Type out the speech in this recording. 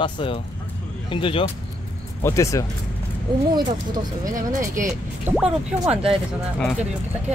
땄어요. 힘들죠? 어땠어요? 온몸이 다 굳었어요. 왜냐면은 이게 똑바로 펴고 앉아야 되잖아요. 어깨도 이렇게 딱 해야.